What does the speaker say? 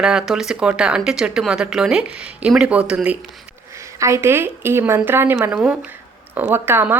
తులసి కోట అంటే చెట్టు మొదట్లోనే ఇమిడిపోతుంది. అయితే ఈ మంత్రాన్ని మనము ఒక్క.